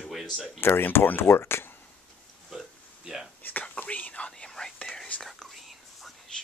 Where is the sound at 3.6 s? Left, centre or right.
Left.